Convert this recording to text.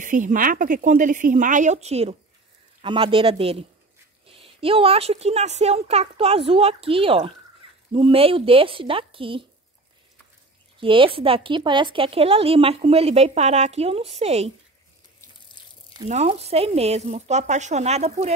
Firmar, porque quando ele firmar, aí eu tiro a madeira dele. E eu acho que nasceu um cacto azul aqui, ó. No meio desse daqui. Que esse daqui parece que é aquele ali, mas como ele veio parar aqui, eu não sei. Não sei mesmo. Tô apaixonada por